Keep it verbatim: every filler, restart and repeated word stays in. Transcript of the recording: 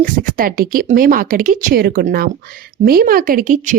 Six థర్టీకి మేము అక్కడికి చేరుకున్నాము. మేము అక్కడికి.